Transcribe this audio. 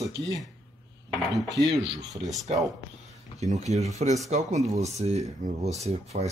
Aqui do queijo frescal, que no queijo frescal, quando você faz